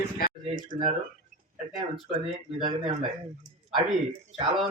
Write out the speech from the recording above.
చేయించుకున్నారు, అట్నే ఉంచుకొని మీ దగ్గరనే ఉన్నాయి. అవి చాలా.